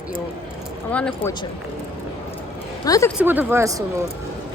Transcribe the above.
А вона не хоче. Ну, і так це буде весело.